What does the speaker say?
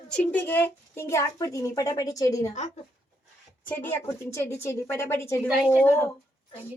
ಚಿಂಟಿಗೆ ಹಿಂಗೆ ಹಾಕ್ಬಿಡ್ತೀನಿ ಪಟಪಟಿ ಚಡ್ಡಿನ. ಚಡ್ಡಿ ಹಾಕ್ಬಿಡ್ತೀನಿ, ಚಡ್ಡಿ ಚಡ್ಡಿ ಪಟಪಟಿ ಚಡ್ಡಿ. ಓ.